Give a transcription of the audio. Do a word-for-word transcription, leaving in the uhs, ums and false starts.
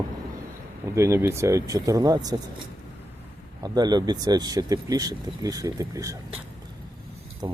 У день обіцяють чотирнадцять, а далі обіцяють ще тепліше, тепліше і тепліше.